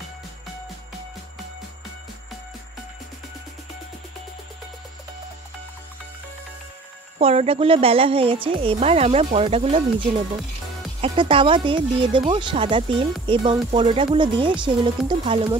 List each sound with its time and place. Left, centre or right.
7.2 s speech: centre